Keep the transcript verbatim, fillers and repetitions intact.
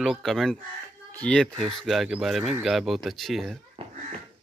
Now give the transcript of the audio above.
लोग कमेंट किए थे उस गाय के बारे में, गाय बहुत अच्छी है।